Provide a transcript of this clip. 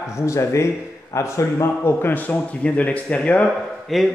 Vous avez absolument aucun son qui vient de l'extérieur et